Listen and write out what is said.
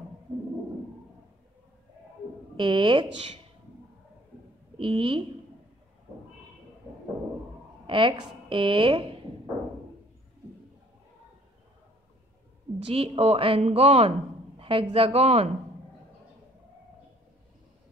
H E X A G O N gone, hexagon.